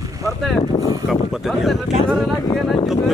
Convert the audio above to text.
Kabupaten Yahukimo untuk.